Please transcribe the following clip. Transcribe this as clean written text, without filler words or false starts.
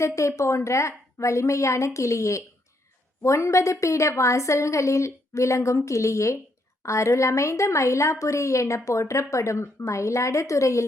போன்ற வலிமையான கிளியே, 9 பீட வாசல்களில் விளங்கும் கிளியே, அருளமைந்த மயிலாபுரி என போற்றப்படும் மயிலாடுதுறையில்.